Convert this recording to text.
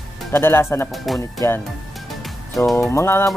Kadalasan napupunit yan. So, mga